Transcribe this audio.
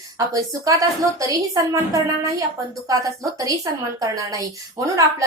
आपण सुखात असलो तरीही सन्मान करणार नाही, आपण दुःखात असलो तरीही सन्मान करणार नाही. म्हणून आपला.